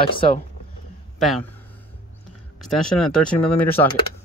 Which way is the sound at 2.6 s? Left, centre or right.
Centre.